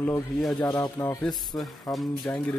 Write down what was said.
लोग ये जा रहा अपना ऑफिस, हम जाएंगे।